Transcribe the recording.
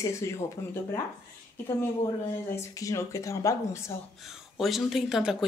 Cesto de roupa me dobrar. E também vou organizar isso aqui de novo, porque tá uma bagunça, ó. Hoje não tem tanta coisa.